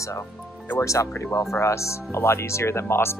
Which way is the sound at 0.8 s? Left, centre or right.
Left.